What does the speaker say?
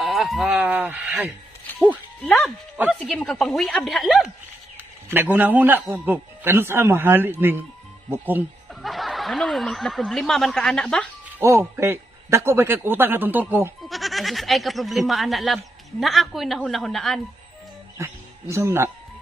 Ay. Love, ano sige magkagpanghuyab diha, love? Naghuna-huna ko kanus sa mahali ning bukong. Anong na problema man ka ana ba? Oh, kay dako ba kay utang atong turko. Ay sus, ay ka problema ana, love. Na ako'y nahuna-hunaan. Unsa man na?